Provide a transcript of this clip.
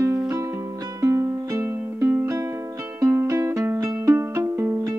(no speech)